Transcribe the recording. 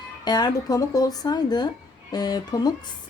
Eğer bu pamuk olsaydı pamuk.